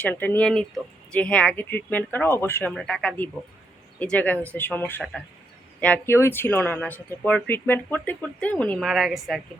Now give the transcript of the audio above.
নিয়ে নিত যে হ্যাঁ, আগে ট্রিটমেন্ট করো, অবশ্যই আমরা টাকা দিব। এই জায়গায় হয়েছে সমস্যাটা। কেউই ছিল না ওনার সাথে। পরে ট্রিটমেন্ট করতে করতে উনি মারা গেছে আর কি।